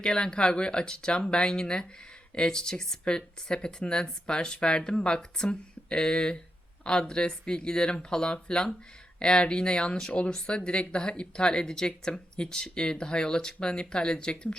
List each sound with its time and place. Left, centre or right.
0.0 s speech: centre